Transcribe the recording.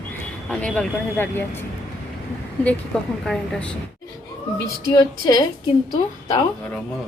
আমি এই বালকনিতে দাঁড়িয়ে আছি, দেখি কখন কারেন্ট আসে। বৃষ্টি হচ্ছে কিন্তু তাও।